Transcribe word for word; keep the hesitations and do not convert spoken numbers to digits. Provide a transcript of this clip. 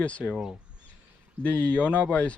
했어요. 근데 이 연화바에서.